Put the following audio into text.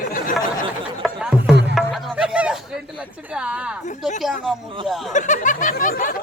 அதுவும் கிடையாது. 2 லட்சம்டா. இந்த தேங்காய் முடியா?